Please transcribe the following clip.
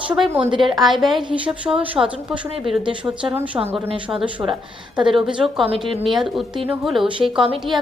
সভায় মন্দিরের আয় ব্যয়ের হিসাব সহ স্বজন পোষণের বিরুদ্ধে সোচ্চার হন সংগঠনের সদস্যরা। তাদের অভিযোগ, কমিটির মেয়াদ উত্তীর্ণ হলেও সেই কমিটি।